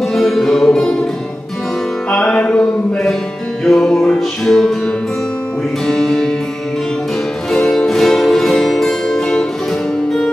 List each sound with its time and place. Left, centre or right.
0.0 s music: centre
2.0 s music: centre
3.6 s music: centre
5.9 s music: centre
7.5 s music: centre